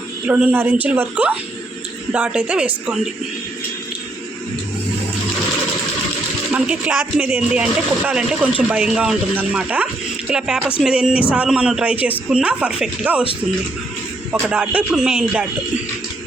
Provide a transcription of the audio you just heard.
2.5 ఇంచుల వరకు డాట్ అయితే వేసుకోండి. మనకి క్లాత్ మీద ఏంది అంటే కుట్టాలంటే కొంచెం భయంగా ఉంటుందన్నమాట. ఇలా పేపర్స్ మీద ఎన్నిసార్లు మనం ట్రై చేసుకున్నా పర్ఫెక్ట్గా వస్తుంది. ఒక డాట్. ఇప్పుడు మెయిన్ డాట్.